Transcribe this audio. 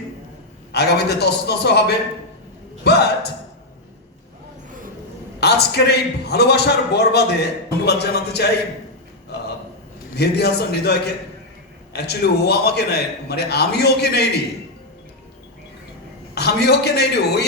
আগামীতে তছনছ হবে। বাট আজকের এই ভালোবাসার বরবাদে ধন্যবাদ জানাতে চাই মেহেদী হাসান হৃদয়কে। অ্যাকচুয়ালি ও আমাকে নেয়, মানে আমি ওকে নেইনি, আমি ওকে নেইনি, ওই।